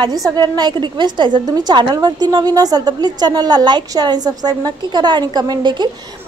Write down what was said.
माझी सगळ्यांना एक रिक्वेस्ट आहे, जर तुम्ही चॅनलवरती नवीन असाल तर प्लीज चॅनलला लाईक, शेअर आणि सबस्क्राईब नक्की करा आणि कमेंट देखील.